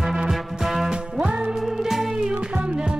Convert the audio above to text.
One day you'll come down.